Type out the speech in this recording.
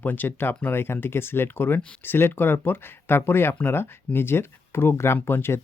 পঞ্চায়েতটা আপনারা এখান থেকে সিলেক্ট করবেন। সিলেক্ট করার পর তারপরে আপনারা নিজের পুরো গ্রাম পঞ্চায়েত।